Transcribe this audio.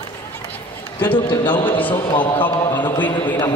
Kết thúc trận đấu với tỷ số 1-0, vận động viên đơn vị Đồng.